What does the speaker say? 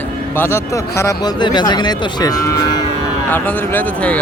বাজার তো খারাপ বলতে বেচা কিনাই তো শেষ, আপনাদের গুলাই তো থেকে গেল।